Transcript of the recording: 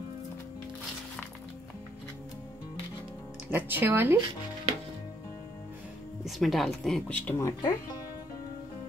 लच्छे वाली। इसमें डालते हैं कुछ टमाटर।